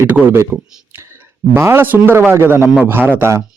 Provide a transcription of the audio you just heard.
ಇಟ್ಕೊಳ್ಬೇಕು. ಬಹಳ ಸುಂದರವಾಗದ ನಮ್ಮ ಭಾರತ.